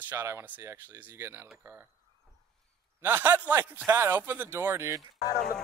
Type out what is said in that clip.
Shot I want to see actually is you getting out of the car. Not like that. Open the door, dude.